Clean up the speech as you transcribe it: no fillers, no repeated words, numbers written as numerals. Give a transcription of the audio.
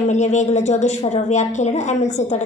MLA Vegulla Jogeswara Rao వ్యాఖ్యలను MLC తోట.